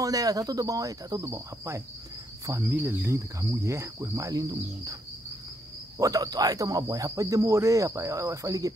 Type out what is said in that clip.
Né? Tá tudo bom aí, tá tudo bom. Rapaz, família linda, cara, mulher, coisa mais linda do mundo. Ô, tá, aí tomar banho. Rapaz, demorei, rapaz. Eu falei, liguei.